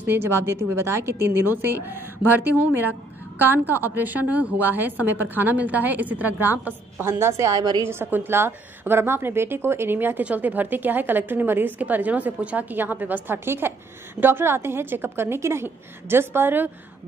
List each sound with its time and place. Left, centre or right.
0.0 s a woman's voice: right